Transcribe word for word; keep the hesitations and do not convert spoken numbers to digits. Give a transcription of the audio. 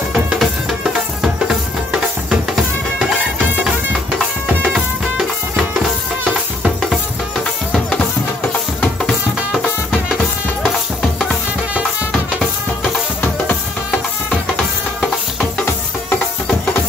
(no speech)